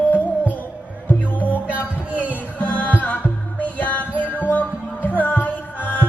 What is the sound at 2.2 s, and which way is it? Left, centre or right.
Music, left.